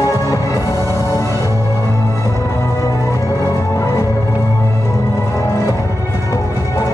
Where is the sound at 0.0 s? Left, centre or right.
Left.